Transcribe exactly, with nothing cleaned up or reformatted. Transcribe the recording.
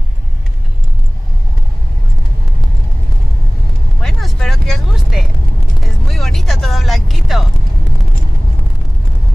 Bueno, espero que os guste. Es muy bonito, todo blanquito.